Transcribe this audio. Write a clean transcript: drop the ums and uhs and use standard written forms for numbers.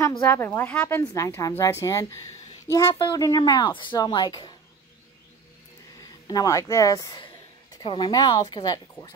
Comes up, and what happens? 9 times out of 10, you have food in your mouth. So I'm like, and I went like this to cover my mouth because that, of course,